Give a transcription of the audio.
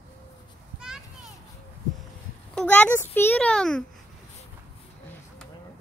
Кога да спирам?